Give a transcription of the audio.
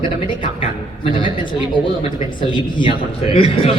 ก็จะไม่ได้กลับกัน มันจะไม่เป็น Sleep Over มันจะเป็น Sleep Here คอนเสิร์ต.